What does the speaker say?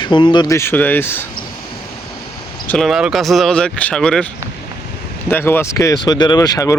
সুন্দর দৃশ্য গাইস। চলেন আরো কাছে যাওয়া যাক সাগরের। দেখো আজকে সৌদি আরবের সাগর।